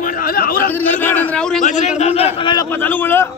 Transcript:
ತಗೊಳ್ಳಪ್ಪ ದನಗಳು.